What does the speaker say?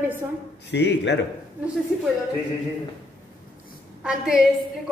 Eso. Sí, claro. No sé si puedo. Sí. Antes le